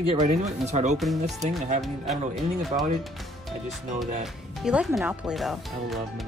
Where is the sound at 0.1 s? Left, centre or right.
Right.